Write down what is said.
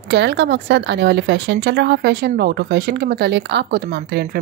Channel का मकसद आने वाले फैशन, चल रहा फैशन, out of fashion के मुतालिक आपको तमाम तरह।